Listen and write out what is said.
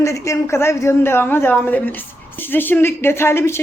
Dediklerim bu kadar. Videonun devamına devam edebiliriz. Size şimdi detaylı bir